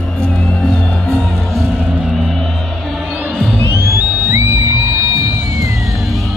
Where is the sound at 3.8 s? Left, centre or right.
Right.